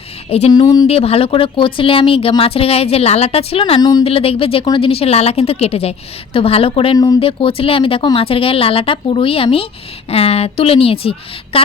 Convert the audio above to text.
এই যে নুন দিয়ে ভালো করে কচলে আমি মাছের গায়ে যে লালাটা ছিল না, নুন দিলে দেখবে যে কোনো জিনিসের লালা কিন্তু কেটে যায়। তো ভালো করে নুন দিয়ে কচলে আমি দেখো মাছের গায়ে লালাটা পুরোই আমি তুলে নিয়েছি।